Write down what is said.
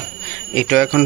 এটা এখন।